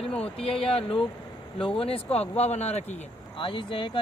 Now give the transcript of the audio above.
में होती है या लोगों ने इसको अगवा बना रखी है। आज इस जगह का।